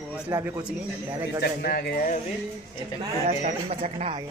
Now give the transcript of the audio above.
इसलिए अभी कुछ नहीं, डायरेक्ट घर चखना आ गया है अभी, ये चखना आ गया है। स्टार्टिंग में चखना आ गया।